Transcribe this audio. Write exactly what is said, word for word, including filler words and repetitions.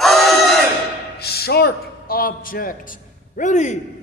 Sharp object. Ready?